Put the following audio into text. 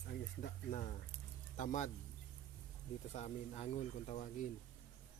Ang isda na tamad dito sa amin, angon kung tawagin.